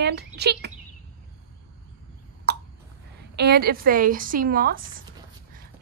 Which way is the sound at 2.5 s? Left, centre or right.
Right.